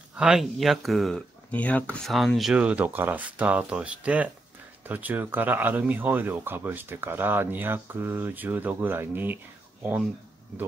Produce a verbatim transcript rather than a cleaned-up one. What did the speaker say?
はい、約にひゃくさんじゅうどからスタートして、途中からアルミホイルをかぶしてからにひゃくじゅうどぐらいに温度。